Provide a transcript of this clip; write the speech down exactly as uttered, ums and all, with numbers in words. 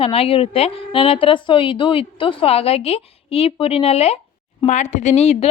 ಚೆನ್ನಾಗಿರುತ್ತೆ. ನನ್ನ ಹತ್ರ ಸೊ ಇದು ಇತ್ತು, ಸೊ ಹಾಗಾಗಿ ಈ ಪುರಿನಲ್ಲೇ ಮಾಡ್ತಿದ್ದೀನಿ. ಇದ್ರ.